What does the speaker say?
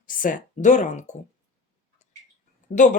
Все, до ранку. Добре.